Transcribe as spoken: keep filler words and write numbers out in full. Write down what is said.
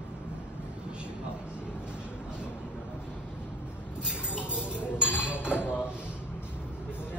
Je sais pas.